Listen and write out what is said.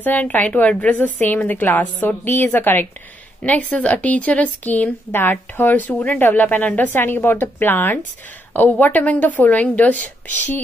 And try to address the same in the class. So D is a correct. Next is a teacher is keen that her student develop an understanding about the plants. What among the following does she